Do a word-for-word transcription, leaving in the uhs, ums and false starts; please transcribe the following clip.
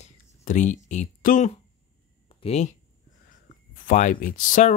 three eight two, okay, five eight zero.